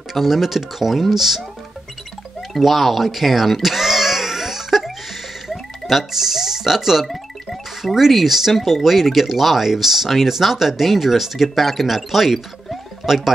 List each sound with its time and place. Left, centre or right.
0.1 s speech: centre
2.5 s a sound: centre
5.5 s speech: centre